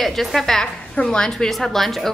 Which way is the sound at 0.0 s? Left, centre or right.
Centre.